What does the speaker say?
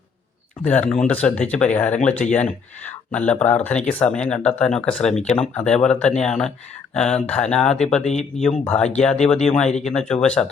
ഇത് കാരണം കൊണ്ട് ശ്രദ്ധിച്ച് പരിഹാരങ്ങൾ ചെയ്യാനും നല്ല പ്രാർത്ഥനയ്ക്ക് സമയം കണ്ടെത്താനൊക്കെ ശ്രമിക്കണം. അതേപോലെ തന്നെയാണ് ധനാധിപതിയും ഭാഗ്യാധിപതിയുമായിരിക്കുന്ന ചൊവ്വ.